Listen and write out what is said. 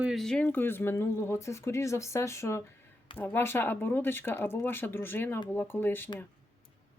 З жінкою з минулого. Це, скоріш за все, що ваша або родичка, або ваша дружина була колишня.